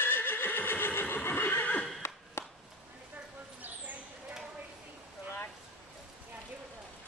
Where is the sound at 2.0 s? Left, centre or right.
Left.